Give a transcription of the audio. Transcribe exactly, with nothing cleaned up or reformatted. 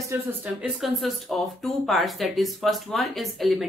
Digestive system is consist of two parts, that is, first one is alimentary.